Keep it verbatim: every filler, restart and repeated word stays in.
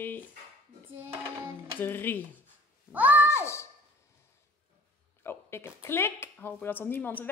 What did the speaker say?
drie. Juist. Oh, ik heb klik. Hopen dat er niemand